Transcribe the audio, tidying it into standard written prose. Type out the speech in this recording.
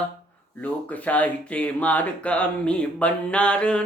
लोकशाहीचे मारक आम्ही बनणार.